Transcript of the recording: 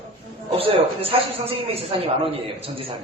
없어요. 근데 사실 선생님의 재산이 10,000원이에요. 전 재산이.